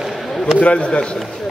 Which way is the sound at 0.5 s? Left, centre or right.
Left.